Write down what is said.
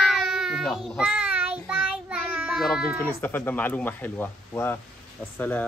يلا. Bye bye bye. يا رب نكون استفدنا معلومة حلوة، والسلام.